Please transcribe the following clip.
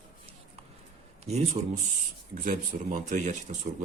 Yeni sorumuz güzel bir soru. Mantığı gerçekten sorgulayan.